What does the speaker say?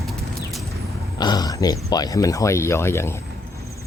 นี่ปล่อยให้มันห้อยย้อยอย่างนี้